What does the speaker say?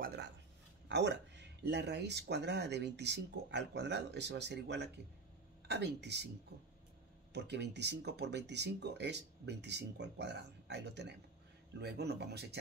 Cuadrado. Ahora, la raíz cuadrada de 25 al cuadrado, eso va a ser igual a ¿qué? A 25. Porque 25 por 25 es 25 al cuadrado. Ahí lo tenemos. Luego nos vamos a echar.